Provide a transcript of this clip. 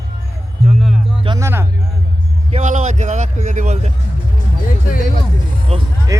চন্দনা। চন্দনা। কে ভালো বাজছে দাদা একটু যদি বলতে? ও, এই।